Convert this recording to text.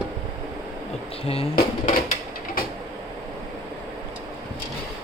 Okay.